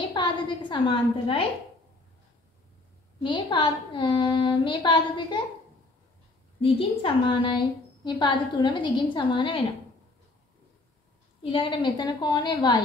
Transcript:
පාද දෙක සමාන්තරයි. මේ පාද දෙක දිගින් සමානයි. මේ පාද තුනම දිගින් සමාන වෙනවා. ඊළඟට මෙතන කෝණය y.